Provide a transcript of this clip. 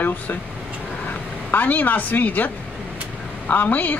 Они нас видят, а мы их.